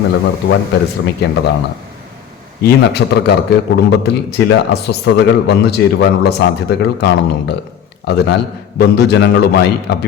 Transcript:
നിലനിർത്തുവാൻ പരിശ്രമിക്കേണ്ടതാണ്. ഈ നക്ഷത്രക്കാർക്ക് കുടുംബത്തിൽ ചില അസ്വസ്ഥതകൾ വന്നു ചേരുവാനുള്ള സാധ്യതകൾ കാണുന്നുണ്ട്. അതിനാൽ ബന്ധുജനങ്ങളുമായി